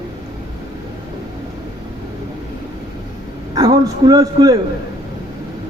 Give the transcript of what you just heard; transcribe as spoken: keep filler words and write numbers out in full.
এখন স্কুলে স্কুলে।